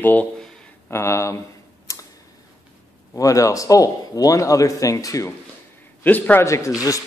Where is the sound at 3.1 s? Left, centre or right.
Left.